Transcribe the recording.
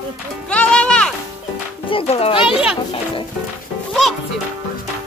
Голова! Где голова? Коленки! Локти!